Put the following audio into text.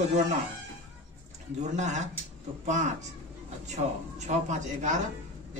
जोड़ना है तो 5 और 6, 6 5 11।